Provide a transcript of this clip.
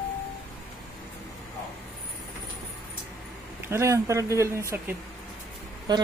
Ano yan? Para gagaling yung sakit. Para